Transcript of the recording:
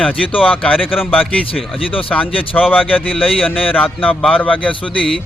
હજી તો આ કાર્યક્રમ બાકી છે. હજી તો સાંજે 6 વાગ્યાથી લઈ અને રાતના 12 વાગ્યા સુધી.